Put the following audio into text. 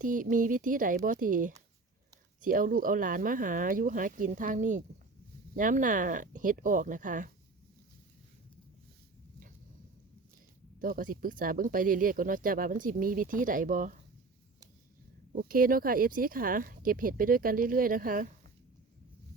มีวิธีใดบ่ที่ สิเอาลูกเอาหลานมาหาอยู่หากินทางนี้ ยามหน้าเห็ดออกนะคะ ต่อก็สิปรึกษาเบิ่งไปเรื่อยๆก่อนเนาะจ้าว่ามันสิมีวิธีใดบ่ โอเคเนาะค่ะ FC ค่ะ เก็บเห็ดไปด้วยกันเรื่อยๆนะคะ